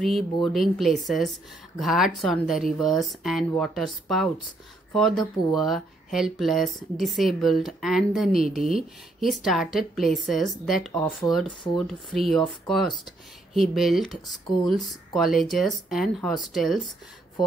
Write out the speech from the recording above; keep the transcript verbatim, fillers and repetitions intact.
Free boarding places, ghats on the rivers and water spouts. For the poor, helpless, disabled and the needy, he started places that offered food free of cost. He built schools, colleges and hostels for